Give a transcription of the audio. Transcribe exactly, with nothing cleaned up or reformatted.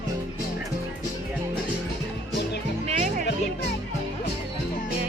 May I help you? May I?